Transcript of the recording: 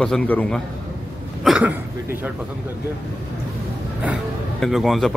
पसंद करूँगा, फिर टी शर्ट पसंद करके इसमें कौन सा।